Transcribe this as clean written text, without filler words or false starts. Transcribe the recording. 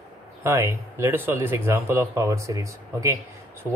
Hi, let us solve this example of power series. Okay, so.